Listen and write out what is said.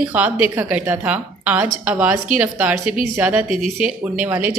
ख्वाब देखा करता था, आज आवाज़ की रफ्तार से भी ज़्यादा तेज़ी से उड़ने वाले।